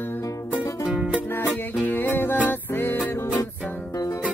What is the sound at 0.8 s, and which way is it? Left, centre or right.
Music, centre.